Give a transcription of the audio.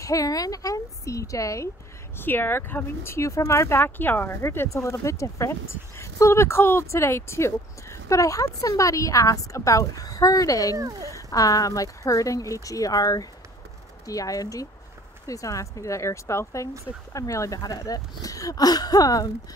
Karen and CJ here, coming to you from our backyard. It's a little bit different. It's a little bit cold today too. But I had somebody ask about herding, like herding, Herding. Please don't ask me to air spell things. I'm really bad at it.